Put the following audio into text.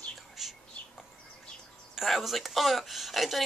Oh my gosh. Oh my gosh. And I was like, oh my god, I'm 20.